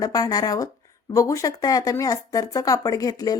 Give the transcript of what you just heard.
पाहणार आहोत. बघू शकताय, आता मी अस्तरचं कापड घेतलेलं.